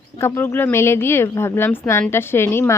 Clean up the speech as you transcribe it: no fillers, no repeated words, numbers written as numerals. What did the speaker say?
কাপড়গুলো মেলে দিয়ে ভাবলাম স্নানটা সেরে নিই। মা।